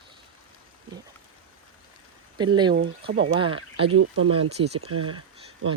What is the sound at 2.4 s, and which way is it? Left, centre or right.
Speech, centre.